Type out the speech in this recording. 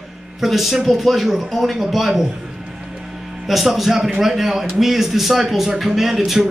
for the simple pleasure of owning a Bible. That stuff is happening right now, and we as disciples are commanded to